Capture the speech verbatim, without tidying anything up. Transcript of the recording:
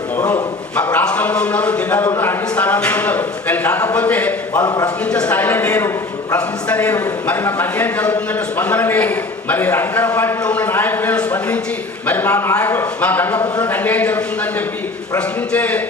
ఇప్పుడు మాకు రాష్ట్రంలో ఉన్నారు, జిల్లాలో ఉన్నారు, అన్ని స్థానాల్లో ఉన్నారు. కానీ కాకపోతే వాళ్ళు ప్రశ్నించే స్థాయిలో లేరు, ప్రశ్నిస్తలేరు. మరి మాకు అన్యాయం జరుగుతుందంటే స్పందన లేదు. మరి అధికార పార్టీలో ఉన్న నాయకులైనా స్పందించి మరి మా నాయకుడు మా గంగపుత్రులకు అన్యాయం జరుగుతుందని చెప్పి ప్రశ్నించే.